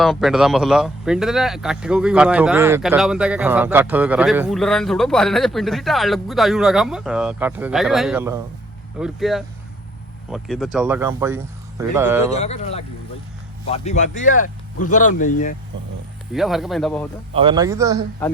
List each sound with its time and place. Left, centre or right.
0.0 s speech: centre
12.3 s speech: centre
16.3 s speech: centre
17.3 s speech: centre